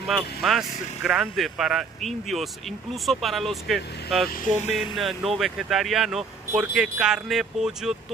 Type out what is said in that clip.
Más grande para indios, incluso para los que comen no vegetariano, porque carne, pollo,